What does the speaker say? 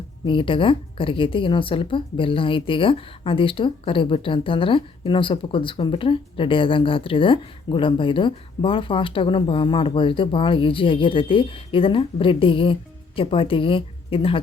ನೀಟಾಗಿ ಕರಗೈತಿ. ಇನ್ನೊಂದು ಸ್ವಲ್ಪ ಬೆಲ್ಲ ಐತಿ ಈಗ. ಅದಿಷ್ಟು ಕರಗಿಬಿಟ್ರೆ ಅಂತಂದ್ರೆ ಇನ್ನೊಂದು ಸ್ವಲ್ಪ ಕುದಿಸ್ಕೊಂಡ್ಬಿಟ್ರೆ ರೆಡಿ ಆದಂಗೆ ಆತ್ರಿ ಇದು ಗುಳಂಬ. ಇದು ಭಾಳ ಫಾಸ್ಟಾಗೂ ಮಾಡ್ಬೋದು. ಇದು ಭಾಳ ಈಸಿಯಾಗಿರ್ತೈತಿ. ಇದನ್ನು ಬ್ರೆಡ್ಡಿಗೆ, ಚಪಾತಿಗೆ ಇದನ್ನ.